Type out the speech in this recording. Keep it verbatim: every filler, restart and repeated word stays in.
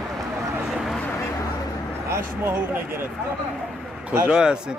هشت ماه حقوق نگرفتم. کجا هستین؟